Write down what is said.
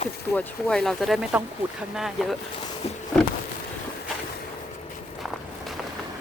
คือตัวช่วยเราจะได้ไม่ต้องขูดข้างหน้าเยอะ